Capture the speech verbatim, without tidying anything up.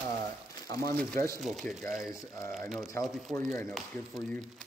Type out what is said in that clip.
Uh, I'm on this vegetable kick, guys. Uh, I know it's healthy for you. I know it's good for you.